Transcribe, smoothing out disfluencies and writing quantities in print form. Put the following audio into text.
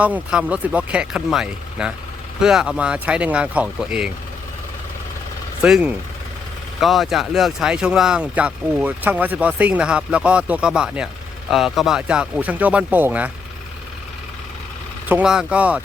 ต้องทำรถ10ล้อแคะคันใหม่นะเพื่อเอามาใช้ในงานของตัวเอง ซึ่ง ก็จะเลือกใช้ช่วงล่างจากอู่ช่างร้อยสิบล้อซิ่งนะครับ แล้วก็ตัวกระบะเนี่ย กระบะจากอู่ช่างโจ้บ้านโป่งนะ ช่วงล่างก็